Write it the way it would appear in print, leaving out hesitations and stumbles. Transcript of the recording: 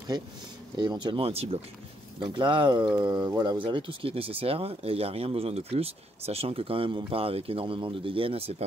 Et éventuellement un Tibloc. Donc là, voilà, vous avez tout ce qui est nécessaire et il n'y a rien besoin de plus, sachant que quand même on part avec énormément de dégaine, c'est pas